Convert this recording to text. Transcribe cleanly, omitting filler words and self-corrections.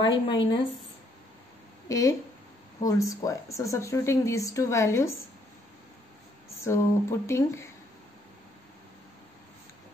Y minus a whole square. So substituting these two values, so putting